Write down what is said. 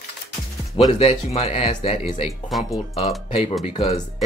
What is that, you might ask? That is a crumpled up paper, because